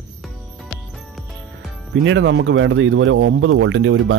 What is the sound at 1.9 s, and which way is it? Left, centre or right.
Speech, right.